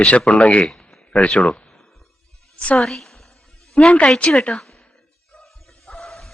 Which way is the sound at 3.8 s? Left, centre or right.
Left.